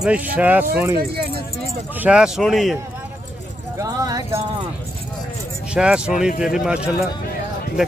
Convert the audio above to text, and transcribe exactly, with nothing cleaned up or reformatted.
नहीं, शै सोहनी, शै सोहनी है। गां है गां। शै सोहनी तेरी माशाल्लाह।